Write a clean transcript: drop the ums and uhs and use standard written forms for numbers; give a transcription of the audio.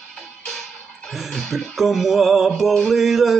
Comme moi pour les.